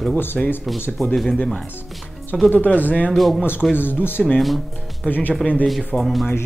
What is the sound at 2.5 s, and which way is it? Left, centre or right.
Speech, left.